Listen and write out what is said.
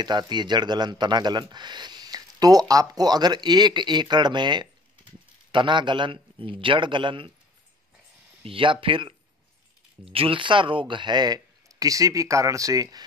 आती है, जड़ गलन, तना गलन। तो आपको अगर 1 एकड़ में तना गलन, जड़ गलन या फिर झुलसा रोग है किसी भी कारण से,